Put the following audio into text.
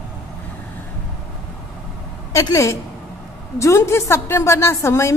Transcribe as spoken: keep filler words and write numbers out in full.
એટલે જૂનથી સપ્ટેમ્બરના સમયમાં.